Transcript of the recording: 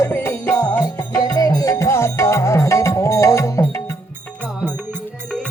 விழியாய் என்னை நீ பார்த்தாலே போதும். வாழ்விலே.